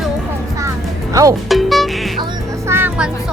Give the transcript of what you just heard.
รู้โครงสร้าง เอ้า เขาสร้างวัน